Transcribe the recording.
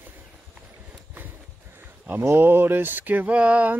Amores que van.